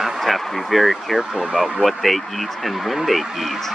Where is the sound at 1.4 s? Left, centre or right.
Centre.